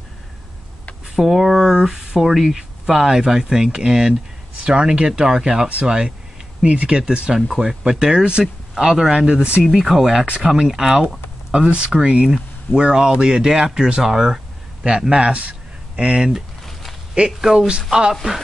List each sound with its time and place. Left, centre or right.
1.0 s speech: centre
7.3 s speech: centre
9.6 s speech: centre
11.5 s speech: right